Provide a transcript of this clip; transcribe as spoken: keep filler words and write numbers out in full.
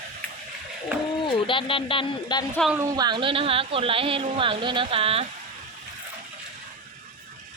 อู้ดันดันดันดันช่องลุงหว่างด้วยนะคะ กดไลค์ให้ลุงหว่างด้วยนะคะ